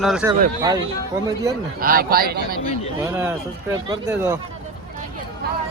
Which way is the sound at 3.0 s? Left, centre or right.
Centre.